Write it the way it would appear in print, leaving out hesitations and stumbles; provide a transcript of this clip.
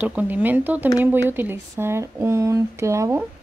Otro condimento, también voy a utilizar un clavo.